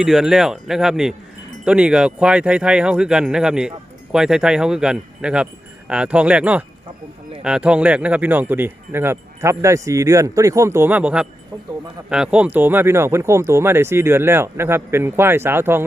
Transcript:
เดือนแล้วนะครับนี่ตัวนี้ก็ควายไทยๆเฮาคือกันนะครับนี่ควายไทยๆเฮาคือกันนะครับ ทองแรกเนาะ ครับผมทองแรก ทองแรกนะครับพี่น้องตัวนี้นะครับทับได้4 เดือนตัวนี้โค้มตัวมาบ่ครับ ผมโตมาครับ โค้มโตมาพี่น้องเพิ่นโค้มโตมาได้4 เดือนแล้วนะครับเป็นควายสาวทอง